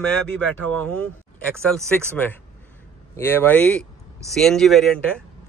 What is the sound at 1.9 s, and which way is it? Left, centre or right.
A man's voice, centre.